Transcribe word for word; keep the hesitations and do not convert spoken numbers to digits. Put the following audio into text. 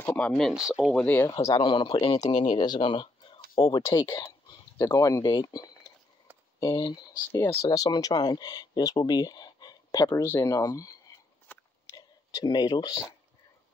Put my mints over there because I don't wanna put anything in here that's gonna overtake the garden bed. And so, yeah, so that's what I'm trying. This will be peppers and, um, tomatoes.